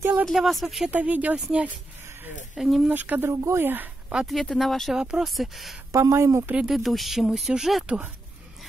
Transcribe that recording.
Хотела для вас вообще-то видео снять немножко другое. Ответы на ваши вопросы по моему предыдущему сюжету.